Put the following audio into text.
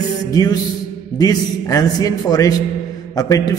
Gives this ancient forest a.